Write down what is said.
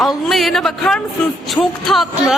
Alınma yerine bakar mısınız? Çok tatlı.